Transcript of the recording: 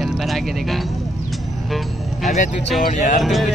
बना के देखा। अबे तू छोड़ यार।